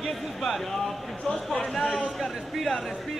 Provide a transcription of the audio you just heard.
Against his body. Control posture, Nada, Oscar, respira, respira.